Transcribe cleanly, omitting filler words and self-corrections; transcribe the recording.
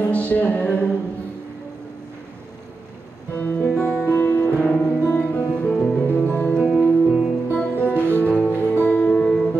Yourself.